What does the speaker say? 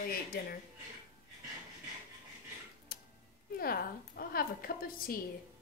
I ate dinner. Nah, I'll have a cup of tea.